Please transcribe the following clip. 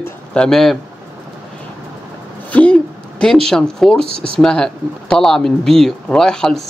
تمام. في tension force اسمها طالعه من B رايحة.